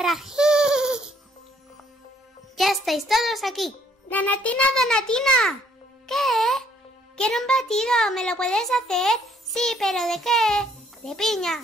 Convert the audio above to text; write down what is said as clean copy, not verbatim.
Ya estáis todos aquí. ¡Donatina, Donatina! ¿Qué? Quiero un batido, ¿me lo puedes hacer? Sí, pero ¿de qué? De piña.